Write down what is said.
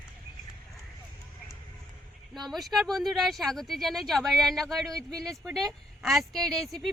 নমস্কার বন্ধুরা, স্বাগত জানাই জবার রান্নাঘর উইথ ভিলেজ ফুডে। আজকের রেসিপি।